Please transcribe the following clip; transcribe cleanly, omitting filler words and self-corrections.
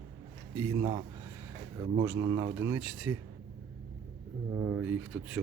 І можна на одиничці. Їх тут всього.